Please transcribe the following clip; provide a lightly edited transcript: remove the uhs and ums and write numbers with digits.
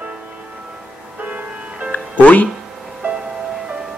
Hoy.